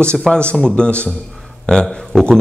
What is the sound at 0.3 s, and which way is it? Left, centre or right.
Speech, left.